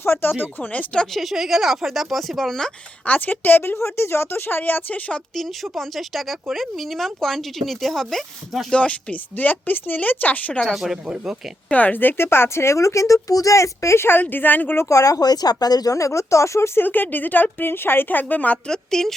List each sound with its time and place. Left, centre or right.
0.0 s a woman's voice: left
1.1 s speech: centre
3.1 s a woman's voice: left
3.8 s a woman's voice: left
5.7 s speech: centre
8.7 s speech: centre
11.0 s speech: centre
11.7 s a woman's voice: left
13.2 s speech: left
14.2 s a woman's voice: left
14.8 s speech: left
16.8 s a woman's voice: left
18.7 s a woman's voice: centre